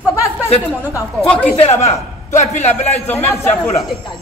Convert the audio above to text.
Faut pas insulter mon oncle encore. Faut quitter là-bas. Toi et puis là-bas, ils ont même chapeau là.